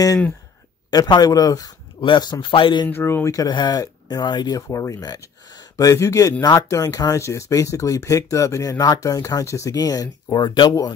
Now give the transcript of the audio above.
Then it probably would have left some fight in Drew, and we could have had, you know, an idea for a rematch. But if you get knocked unconscious, basically picked up and then knocked unconscious again, or double.